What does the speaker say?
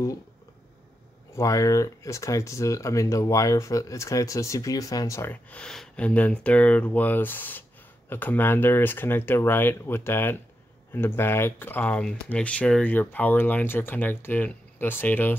Wire is connected to, I mean the wire for it's connected to the CPU fan, sorry. And then third was the commander is connected right with that in the back. Make sure your power lines are connected, the SATA.